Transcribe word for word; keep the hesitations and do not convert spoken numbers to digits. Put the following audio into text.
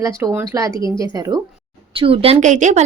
ఇలా స్టోన్స్లో అతికించేశారు. చూడ్డానికి అయితే.